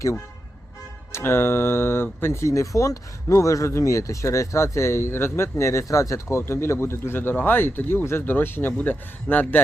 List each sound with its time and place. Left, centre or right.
1.1 s speech: left